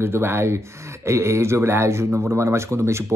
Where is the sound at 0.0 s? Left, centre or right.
Right.